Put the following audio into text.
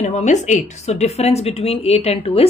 Minimum is 8. So difference between 8 and 2 is